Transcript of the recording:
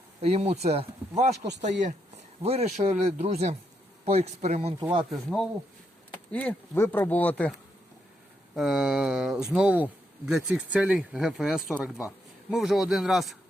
Йому це важко стає. Вирішили, друзі, поекспериментувати знову і випробувати знову для цих целей ГФС 42. Ми вже один раз.